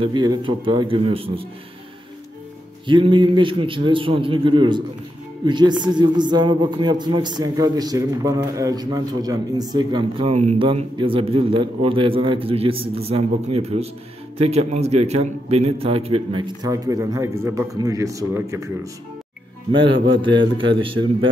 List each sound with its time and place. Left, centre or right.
0.0 s a man's voice: centre
2.9 s a man's voice: centre
20.5 s a man's voice: right